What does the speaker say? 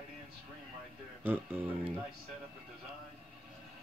Uh-oh. Nice setup and design.